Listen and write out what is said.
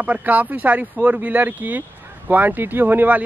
पर काफ़ी सारी फोर व्हीलर की क्वांटिटी होने वाली।